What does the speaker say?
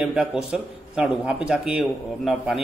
बेटा कोस्टल तमिलनाडु, वहाँ पे जाके अपना पानी।